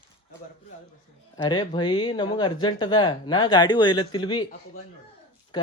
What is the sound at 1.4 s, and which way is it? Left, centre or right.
Speech, centre.